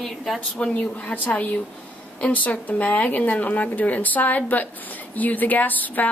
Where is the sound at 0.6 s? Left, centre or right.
Left.